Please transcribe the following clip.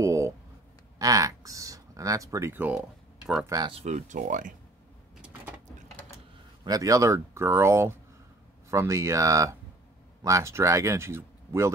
Cool axe, and that's pretty cool for a fast food toy. We got the other girl from the Last Dragon, and she's wielding.